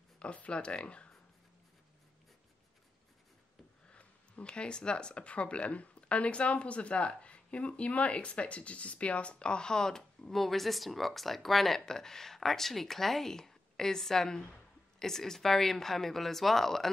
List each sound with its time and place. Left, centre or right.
0.2 s speech: left
3.9 s a woman's voice: left; by 16.9 s centre